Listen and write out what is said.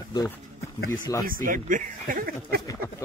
2, 20 lakh 3।